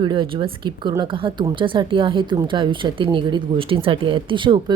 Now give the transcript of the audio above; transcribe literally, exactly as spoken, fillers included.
Video अजिबात skip करू नका. हा तुमच्यासाठी आहे, तुमच्या आयुष्यातील निगडीत गोष्टींसाठी आहे. अतिशय उपयोग.